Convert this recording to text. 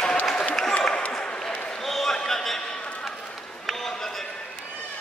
相撲は平手。相撲は平手。